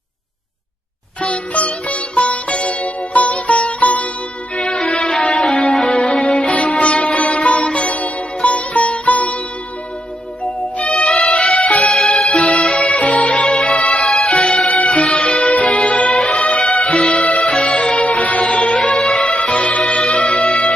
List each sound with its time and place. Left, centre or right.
1.2 s music: left; by 5.9 s centre
5.9 s music: left
10.8 s music: left
11.9 s music: centre
12.7 s music: left
14.0 s music: centre
17.0 s music: centre
17.2 s music: left
18.8 s music: centre
19.2 s music: left